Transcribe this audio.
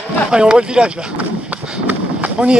Allez, on voit le village là. On y est.